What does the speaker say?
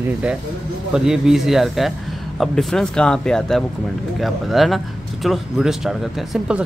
Rate है, पर ये 20,000 का है। अब डिफरेंस कहाँ पे आता है वो कमेंट करके आप बता देना। तो चलो वीडियो स्टार्ट करते हैं। सिंपल सा।